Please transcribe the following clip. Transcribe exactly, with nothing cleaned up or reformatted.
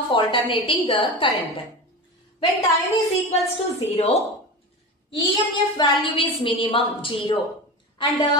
Alternating current. When time is equals to zero, E M F value is minimum zero and uh,